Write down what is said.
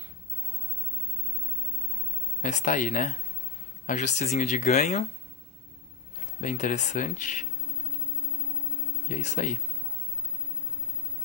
Mas tá aí, né? Ajustezinho de ganho. Bem interessante. E é isso aí.